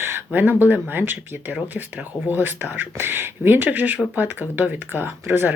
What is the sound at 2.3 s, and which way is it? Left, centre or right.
Speech, right.